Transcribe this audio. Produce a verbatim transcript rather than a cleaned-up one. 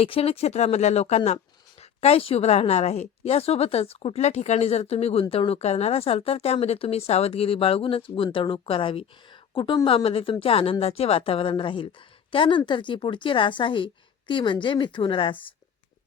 शैक्षणिक क्षेत्रामधल्या लोकांना काय शुभ राहणार आहे. यासोबतच कुठल्या ठिकाणी जर तुम्ही गुंतवणूक करणार असाल तर त्यामध्ये तुम्ही सावधगिरी बाळगूनच गुंतवणूक करावी. कुटुंबामध्ये तुमच्या आनंदाचे वातावरण राहील. त्यानंतरची पुढची रास आहे ती म्हणजे मिथुन रास.